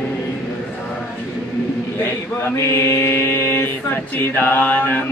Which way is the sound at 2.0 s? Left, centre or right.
Left.